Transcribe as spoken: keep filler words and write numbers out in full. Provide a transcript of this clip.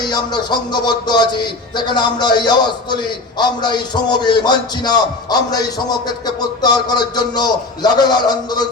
আমরা সংঘবদ্ধ আছি, সেখানে আমরা এই আওয়াজ তুলি, আমরা এই শ্রমবিল মানছি না, আমরা এই শ্রমকে প্রত্যাহার করার জন্য লাগাতার আন্দোলন।